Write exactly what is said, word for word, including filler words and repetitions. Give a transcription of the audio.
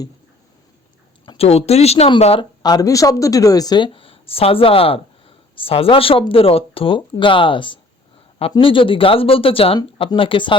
চৌত্রিশ নাম্বার আরবি শব্দটি রয়েছে সাজার। সাজার শব্দের অর্থ গাছ। আপনি যদি গাছ বলতে চান, আপনাকে।